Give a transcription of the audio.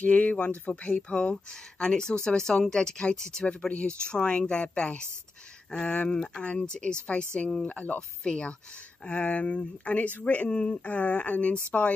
You wonderful people. And it's also a song dedicated to everybody who's trying their best and is facing a lot of fear. And it's written and inspired.